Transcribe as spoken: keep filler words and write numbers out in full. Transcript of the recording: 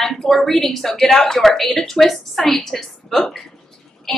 For reading, so get out your Ada Twist Scientist book.